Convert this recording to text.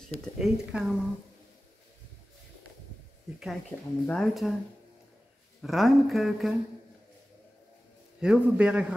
Zit de eetkamer. Hier kijk je al naar buiten. Ruime keuken. Heel veel bergruimte.